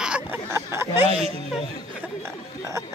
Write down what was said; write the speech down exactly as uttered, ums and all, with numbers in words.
क्या।